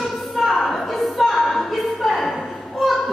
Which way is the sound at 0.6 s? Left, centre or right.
Centre.